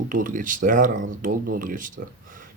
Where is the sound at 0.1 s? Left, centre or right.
Right.